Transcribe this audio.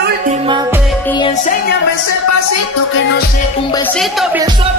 Última vez y enséñame ese pasito que no sé, un besito bien suave.